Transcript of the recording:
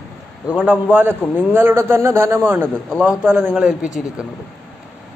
അതുകൊണ്ട് അംവാലക്കും, നിങ്ങളുടെ തന്നെ ധനമാണിത് അള്ളാഹു താല നിങ്ങളെ ഏൽപ്പിച്ചിരിക്കുന്നത്.